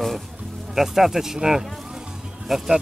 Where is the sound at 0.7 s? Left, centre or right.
Centre.